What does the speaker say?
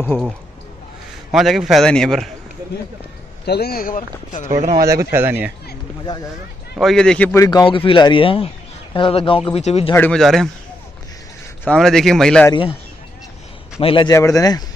हो, वहाँ जाके फ़ायदा नहीं है, पर चलेंगे एक बार, थोड़ा ना वहाँ जाके कुछ फ़ायदा नहीं है, मजा आ जाएगा। और ये देखिए पूरी गांव की फील आ रही है, ऐसा लगता है गांव के बीचों बीच झाड़ियों में जा रहे हैं। सामने देखिए महिला आ रही है, महिला जयवर्धन है।